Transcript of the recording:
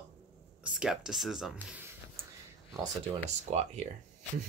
Skepticism. I'm also doing a squat here.